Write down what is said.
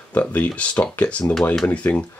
that the stock gets in the way of anything.